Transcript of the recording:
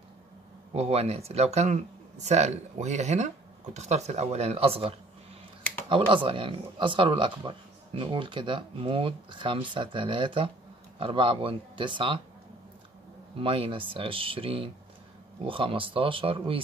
وهو نازل. لو كان سأل وهي هنا كنت اخترت الأولاني الأصغر أو الأصغر، يعني الأصغر والأكبر. نقول كده mode 5 3 4.9 minus 20 و15.